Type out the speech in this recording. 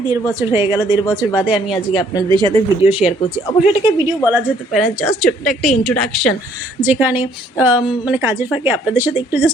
1.5 বছর হয়ে গেল, 1.5 বছর বাদে আমি আজকে আপনাদের সাথে ভিডিও শেয়ার করছি। অবশ্যই এটাকে ভিডিও বলা যেতে পারে না, জাস্ট ছোট্ট একটা ইন্ট্রোডাকশন, যেখানে মানে কাজের ফাঁকে আপনাদের সাথে একটু জাস্ট।